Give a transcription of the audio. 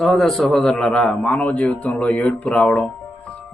సహోదర సహోదరులరా, మానవ జీవితంలో ఏడుపు రావడం,